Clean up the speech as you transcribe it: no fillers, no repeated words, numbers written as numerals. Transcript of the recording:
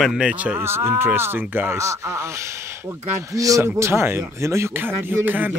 Nature is interesting, guys. Sometimes, you know, you can't.